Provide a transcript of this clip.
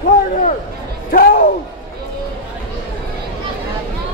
Carter! Toes!